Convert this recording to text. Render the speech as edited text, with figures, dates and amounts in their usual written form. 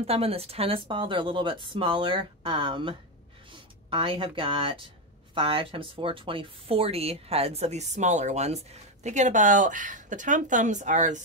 Thumb and this tennis ball, they're a little bit smaller. I have got 5 times 4, 20, 40 heads of these smaller ones. They get about, the Tom Thumbs are